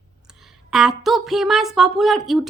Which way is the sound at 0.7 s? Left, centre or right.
Centre.